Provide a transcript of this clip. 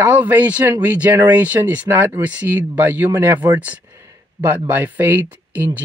Salvation, regeneration is not received by human efforts, but by faith in